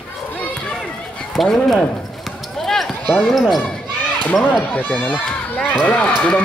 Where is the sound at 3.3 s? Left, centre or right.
Centre.